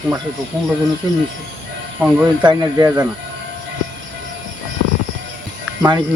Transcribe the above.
মাসে তো 15 দিন হচ্ছে নিচে অনবরত তাই না দেওয়া জানা মানিক।